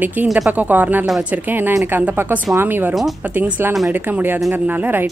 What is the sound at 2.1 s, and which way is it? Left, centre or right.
Speech, right.